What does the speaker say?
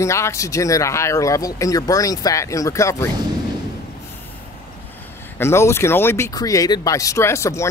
Oxygen at a higher level, and you're burning fat in recovery. And those can only be created by stress of one.